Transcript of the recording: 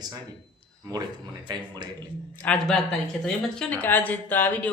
સાંજે મોડેથી મને ટાઈમ મળે એટલે. આજ 12 તારીખે તો એમ જ કહો ને કે આજે તો આ વિડીયો.